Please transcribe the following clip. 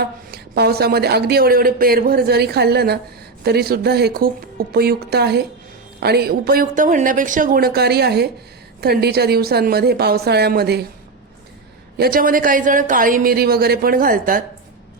पावसामध्ये अगदी एवढे एवढे पेरभर जरी खाल्लं ना तरीसुद्धा हे खूप उपयुक्त आहे आणि उपयुक्त म्हणण्यापेक्षा गुणकारी आहे थंडीच्या दिवसांमध्ये, पावसाळ्यामध्ये. याच्यामध्ये काही जण काळी मिरी वगैरे पण घालतात.